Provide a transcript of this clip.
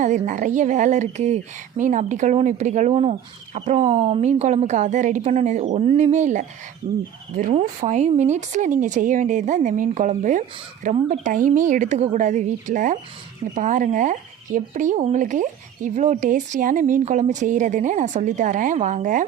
அது நிறைய வேலை இருக்குது, மீன் அப்படி கழுவணும் இப்படி கழுவணும், அப்புறம் மீன் குழம்புக்கு அதை ரெடி பண்ணணும், இது ஒன்றுமே இல்லை. வெறும் 5 மினிட்ஸில் நீங்கள் செய்ய வேண்டியது தான் இந்த மீன் குழம்பு. ரொம்ப டைமே எடுத்துக்கக்கூடாது வீட்டில். இங்கே பாருங்கள் எப்படி உங்களுக்கு இவ்வளோ டேஸ்டியான மீன் குழம்பு செய்கிறதுன்னு நான் சொல்லித்தரேன் வாங்க.